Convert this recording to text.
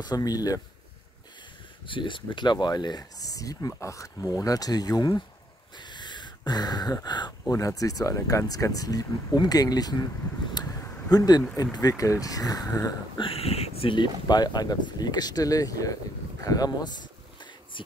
Familie. Sie ist mittlerweile 7, 8 Monate jung und hat sich zu einer ganz, ganz lieben, umgänglichen Hündin entwickelt. Sie lebt bei einer Pflegestelle hier in Peramos. Sie